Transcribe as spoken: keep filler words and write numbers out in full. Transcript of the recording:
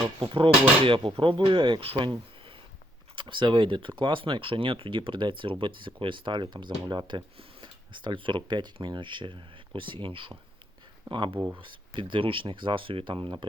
Попробувати я попробую, а якщо все вийде, то класно, якщо ні, тоді прийдеться робити з якоїсь сталі, там замовляти сталь сорок п'ять, як мінімум, чи якусь іншу. Ну, або з підручних засобів, там, наприклад.